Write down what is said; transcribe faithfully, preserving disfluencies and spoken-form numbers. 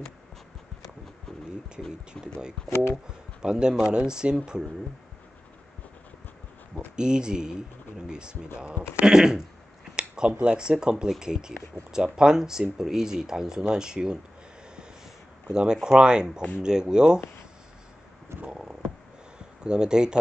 complicated가 있고 반대말은 simple, 뭐 easy 이런 게 있습니다. complex, complicated 복잡한, simple, easy 단순한, 쉬운. 그 다음에 crime 범죄고요. 뭐 그 다음에 데이터.